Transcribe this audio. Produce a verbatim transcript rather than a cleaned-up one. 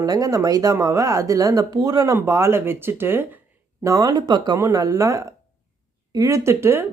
இல்லைங்க அந்த மைதா மாவை அதில் அந்த பூரணம் பாலை வச்சுட்டு நாலு பக்கமும் நல்லா இழுத்துட்டு.